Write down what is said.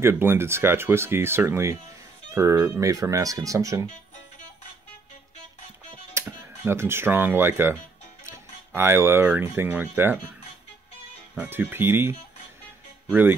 Good blended Scotch whiskey, certainly made for mass consumption. Nothing strong like a Islay or anything like that. Not too peaty. Really